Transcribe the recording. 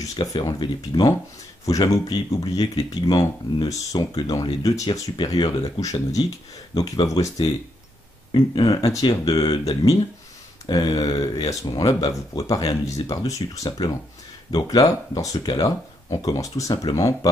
Jusqu'à faire enlever les pigments. Il ne faut jamais oublier que les pigments ne sont que dans les deux tiers supérieurs de la couche anodique, donc il va vous rester un tiers d'alumine, et à ce moment-là, vous ne pourrez pas réanodiser par-dessus, tout simplement. Donc là, dans ce cas-là, on commence tout simplement par